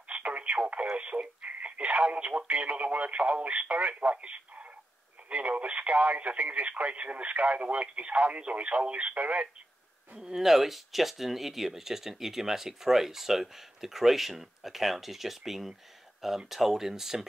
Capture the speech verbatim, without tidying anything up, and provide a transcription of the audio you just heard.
spiritual person. His hands would be another word for Holy Spirit, like his, you know, the skies, the things he's created in the sky, the work of his hands or his Holy Spirit. No, it's just an idiom. It's just an idiomatic phrase. So the creation account is just being um, told in simple.